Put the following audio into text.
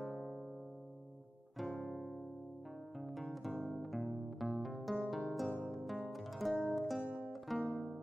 (no speech)